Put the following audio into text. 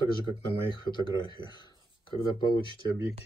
Так же, как на моих фотографиях. Когда получите объектив.